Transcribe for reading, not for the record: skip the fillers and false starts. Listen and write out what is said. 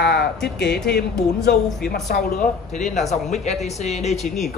Thiết kế thêm 4 dâu phía mặt sau nữa. Thế nên là dòng mic ETC D9000.